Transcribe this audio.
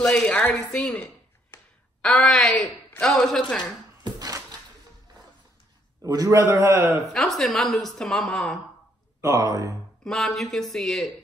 Late. I already seen it. All right. Oh, it's your turn. Would you rather have... I'm sending my news to my mom. Oh, yeah. Mom, you can see it.